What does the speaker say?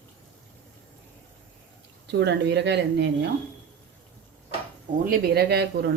చూడండి బీరకాయలు ఎన్ని అయినాయో. ఓన్లీ బీరకాయ కూర.